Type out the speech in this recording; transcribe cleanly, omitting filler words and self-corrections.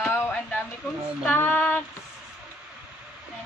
Wow, ang dami kong stocks.